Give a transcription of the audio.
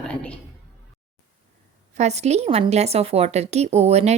రండి. Firstly 1 glass of వాటర్కి over night.